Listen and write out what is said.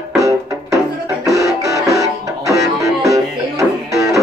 Solo che andate.